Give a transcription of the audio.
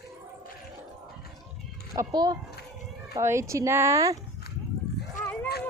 ಅಪ್ಪು, ಓಯ್ ಚಿನ್ನ.